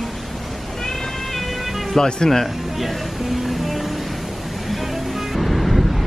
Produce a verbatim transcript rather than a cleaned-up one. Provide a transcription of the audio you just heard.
It's nice, isn't it? Yeah.